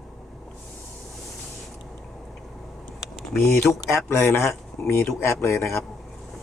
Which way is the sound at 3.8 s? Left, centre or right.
Left.